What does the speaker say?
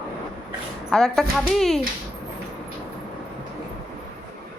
আর একটা খাবি?